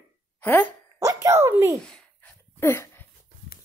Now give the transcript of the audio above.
Huh? Let go of me.